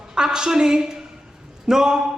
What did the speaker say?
Actually, no,